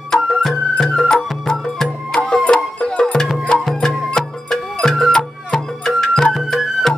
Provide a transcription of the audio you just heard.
(no speech)